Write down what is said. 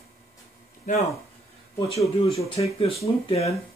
Now, what you'll do is you'll take this looped end.